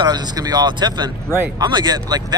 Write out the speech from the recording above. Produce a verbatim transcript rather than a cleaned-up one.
I was just gonna be all Tiffin. Right. I'm gonna get like that.